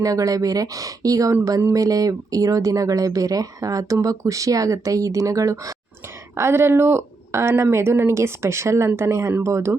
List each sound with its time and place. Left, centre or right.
0.0 s speech: right
6.3 s speech: right